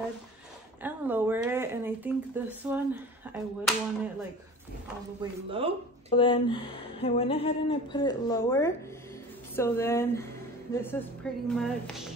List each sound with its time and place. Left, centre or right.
0.8 s speech: centre
5.2 s speech: centre
6.1 s speech: centre